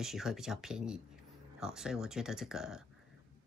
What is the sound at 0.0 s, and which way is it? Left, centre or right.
Speech, centre.